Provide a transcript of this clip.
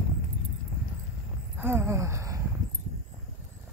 はあ。